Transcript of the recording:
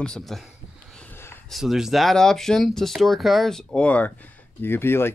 Something. So there's that option to store cars, or you could be like